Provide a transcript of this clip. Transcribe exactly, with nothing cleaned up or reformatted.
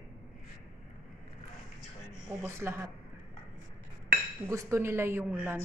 Ubos lahat. Gusto nila yung lunch.